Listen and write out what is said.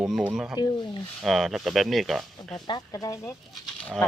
นๆ นะครับ ติ้วนะ แล้วก็แบบนี้ก็ บ่ตัดก็ได้เด็ก